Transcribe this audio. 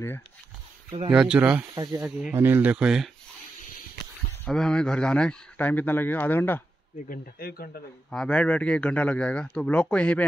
ये रहा अनिल, देखो ये। अब हमें घर जाना है, टाइम कितना लगेगा? आधा घंटा, एक घंटा, एक घंटा लगेगा। हाँ, बैठ बैठ के 1 घंटा लग जाएगा। तो ब्लॉग को यहीं पे।